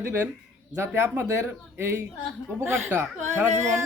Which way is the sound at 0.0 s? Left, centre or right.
Right.